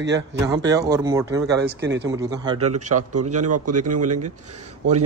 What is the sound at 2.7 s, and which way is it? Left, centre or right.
A man's voice, right.